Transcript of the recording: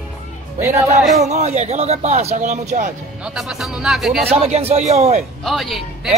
Mira, cabrón, oye, ¿qué es lo que pasa con la muchacha? No está pasando nada. Que tú no sabes quién soy yo, eh. Oye, te